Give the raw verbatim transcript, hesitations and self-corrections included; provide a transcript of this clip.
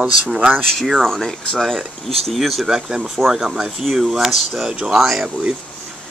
From last year on it, because I used to use it back then before I got my View last uh, July, I believe.